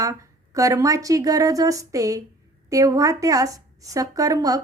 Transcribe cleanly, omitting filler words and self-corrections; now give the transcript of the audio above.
कर्माची गरज असते तेव्हा त्यास सकर्मक.